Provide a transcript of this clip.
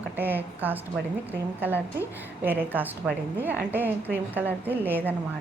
ఒకటే కాస్ట్ పడింది, క్రీమ్ కలర్ది వేరే కాస్ట్ పడింది. అంటే క్రీమ్ కలర్ది లేదనమాట.